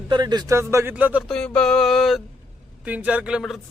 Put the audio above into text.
तर डिस्टन्स बघितलं तर तुम्ही 3-4 किलोमीटर.